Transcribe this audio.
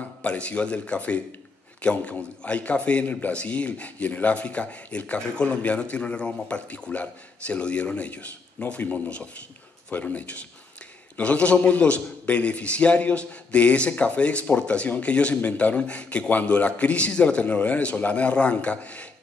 Parecido al del café, que aunque hay café en el Brasil y en el África, el café colombiano tiene un aroma particular, se lo dieron ellos, no fuimos nosotros, fueron ellos. Nosotros somos los beneficiarios de ese café de exportación que ellos inventaron, que cuando la crisis de la telenovela venezolana arranca,